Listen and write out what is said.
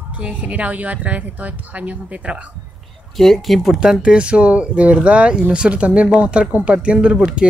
que he generado yo a través de todos estos años de trabajo. Qué importante eso, de verdad, y nosotros también vamos a estar compartiéndolo porque